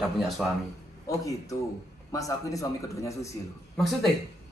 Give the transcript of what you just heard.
Udah punya suami. Oh gitu. Mas, aku ini suami keduanya Susi loh. Maksudnya?